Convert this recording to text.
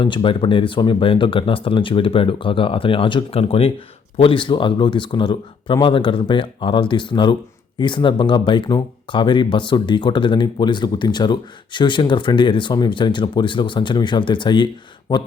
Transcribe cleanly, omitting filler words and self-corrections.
నుంచి బయటపడిన ఎర్రిస్వామి భయంతో ఘటనా స్థలం నుంచి వెళ్లిపోయాడు. కాగా అతని ఆచూకీ కనుక్కొని పోలీసులు అదుపులోకి తీసుకున్నారు. ప్రమాదం ఘటనపై ఆరాలు తీస్తున్నారు. ఈ సందర్భంగా బైక్ను కావేరీ బస్సు ఢీకొట్టలేదని పోలీసులు గుర్తించారు. శివశంకర్ ఫ్రెండ్ ఎర్రిస్వామిని విచారించిన పోలీసులకు సంచలన విషయాలు తెలిసాయి. మొత్తం.